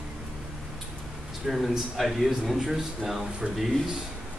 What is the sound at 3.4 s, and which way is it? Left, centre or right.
Speech, right.